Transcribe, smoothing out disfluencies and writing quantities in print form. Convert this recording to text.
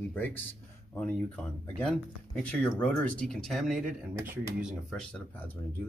Brakes on a Yukon. Again, make sure your rotor is decontaminated and make sure you're using a fresh set of pads when you do